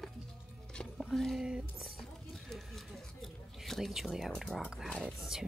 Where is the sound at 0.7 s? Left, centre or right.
Centre.